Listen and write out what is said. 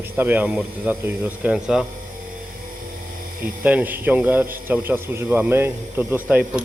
Wstawia amortyzator i rozkręca. I ten ściągacz cały czas używamy, to dostaje